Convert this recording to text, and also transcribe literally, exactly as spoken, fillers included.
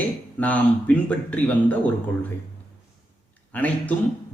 நாம் பின்பற்றி வந்த ஒரு கொள்கை. அனைத்தும்.